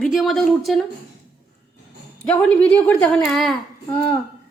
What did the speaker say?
ভিডিওর মধ্যে উঠছে না, যখনই ভিডিও করি তখন হ্যাঁ হ্যাঁ।